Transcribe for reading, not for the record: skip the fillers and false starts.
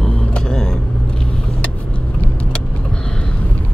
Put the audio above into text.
Okay.